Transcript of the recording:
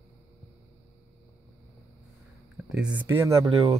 This is BMW